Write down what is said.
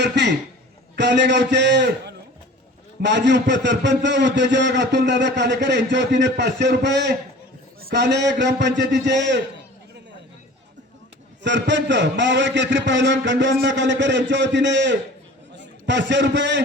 कालेगावचे माजी उपसरपंच उद्योजक अतुल दादा कालेकर यांच्या वतीने 500 रुपये. काले ग्रामपंचायतीचे सरपंच मावळ केसरी पैलवान खंडूअण्णा कालेकर यांच्या वतीने 500 रुपये.